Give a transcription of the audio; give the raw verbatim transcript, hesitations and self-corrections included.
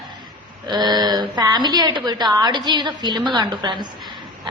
Family ആയിട്ട് പോയിട്ട് ആടുജീവിത film കണ്ടു ഫ്രണ്ട്സ്.